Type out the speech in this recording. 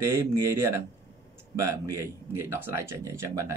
ទេងាយទេអាហ្នឹងបាទងាយងាយដោះស្រាយចេញអញ្ចឹងបាន។